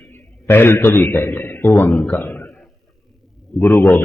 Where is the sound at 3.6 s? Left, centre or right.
Left.